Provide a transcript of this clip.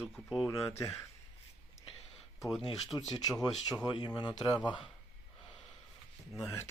Докуповувати по одній штуці чогось, чого іменно треба. Навіть.